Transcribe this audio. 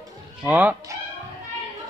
Đó.